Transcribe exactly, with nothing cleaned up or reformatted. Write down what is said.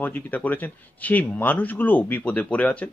সহযোগিতা করেছেন, সেই মানুষগুলোও বিপদে পড়ে আছেন।